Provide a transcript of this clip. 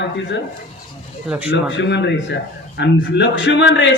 तिचं? लक्ष्मण. लक्ष्मण रेषा. आणि लक्ष्मण रेषा.